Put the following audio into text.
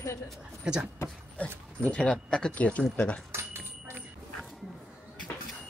가자. 이거 제가 닦을게요, 좀 이따가.